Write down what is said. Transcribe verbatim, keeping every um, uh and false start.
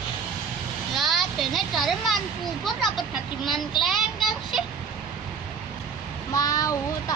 Lah, dene jare man bubur dapat dadi man klengkeng sih. Mau tak.